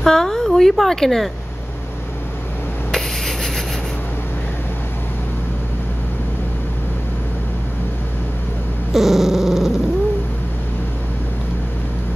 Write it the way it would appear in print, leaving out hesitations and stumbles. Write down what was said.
Huh? Who are you barking at?